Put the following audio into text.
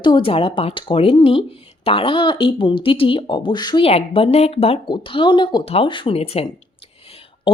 তো যারা পাঠ করেননি তারা এই পংক্তিটি অবশ্যই একবার না একবার কোথাও না কোথাও শুনেছেন।